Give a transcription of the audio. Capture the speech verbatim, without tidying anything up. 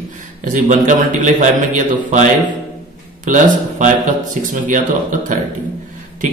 ऐसे वन का multiply five में किया तो five plus five का सिक्स में किया तो आपका थर्टी। ठीक।